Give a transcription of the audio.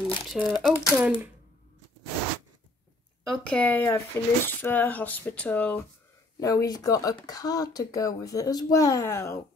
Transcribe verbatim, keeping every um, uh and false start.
To open. Okay, I finished the hospital. Now we've got a card to go with it as well.